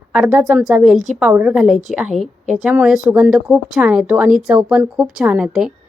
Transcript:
अर्धा चमचा वेलची पावडर घालायची आहे. याच्यामुळे सुगंध खूप छान येतो आणि चव पण खूप छान येते.